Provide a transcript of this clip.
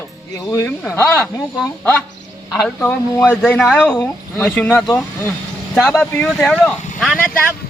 એવું એમ ને? હા. હું કહું? હા. હાલ તો હું અહીં જઈને આવ્યો હું મશીન ના તો ચા બા પીવું તો હેડો. ના ના, ચા.